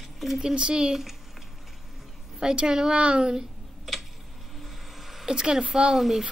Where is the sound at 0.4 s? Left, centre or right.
Right.